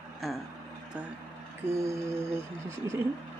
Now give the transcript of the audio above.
Apa ke?